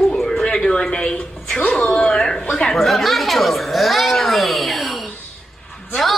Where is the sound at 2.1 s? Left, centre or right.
Centre.